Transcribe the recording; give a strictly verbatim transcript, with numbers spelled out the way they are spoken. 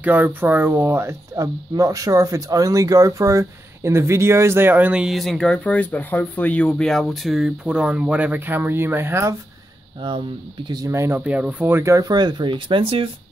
GoPro, or I'm not sure if it's only GoPro. In the videos they are only using GoPros, but hopefully you will be able to put on whatever camera you may have, um, because you may not be able to afford a GoPro, they're pretty expensive.